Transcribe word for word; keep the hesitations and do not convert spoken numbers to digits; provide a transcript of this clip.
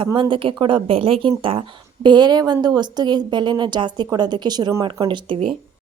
ಸಂಬಂಧಕ್ಕೆ ಕೊಡೋ ಬೆಲೆಗಿಂತ ಬೇರೆ ಒಂದು ವಸ್ತುಗೆ ಬೆಲೆನ ಜಾಸ್ತಿ ಕೊಡೋದಕ್ಕೆ ಶುರು ಮಾಡ್ಕೊಂಡಿರ್ತೀವಿ.